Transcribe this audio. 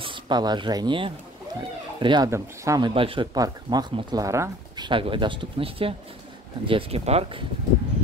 Расположение. Рядом самый большой парк Махмутлара в шаговой доступности. Детский парк.